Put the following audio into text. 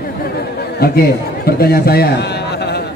Oke, pertanyaan saya.